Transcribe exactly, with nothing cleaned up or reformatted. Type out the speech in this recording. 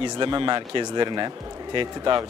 İzleme merkezlerine, tehdit avcı.